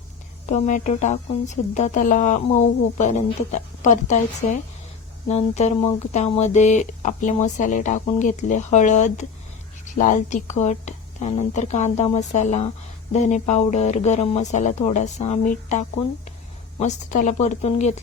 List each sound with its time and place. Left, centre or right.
0.4 s speech: left
16.8 s speech: left